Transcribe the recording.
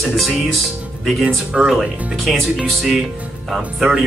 Disease begins early. The cancer that you see 30